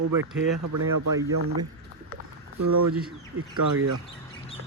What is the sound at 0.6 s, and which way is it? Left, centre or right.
Speech, right.